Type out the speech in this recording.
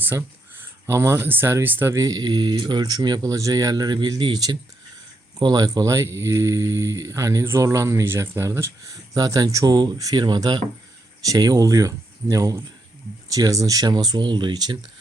Ama servis tabi ölçüm yapılacağı yerleri bildiği için kolay kolay hani zorlanmayacaklardır. Zaten çoğu firmada şeyi oluyor. Ne o cihazın şeması olduğu için.